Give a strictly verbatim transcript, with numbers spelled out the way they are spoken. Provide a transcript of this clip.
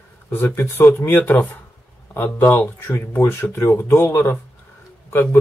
За пятьсот метров отдал чуть больше трёх долларов. Как бы.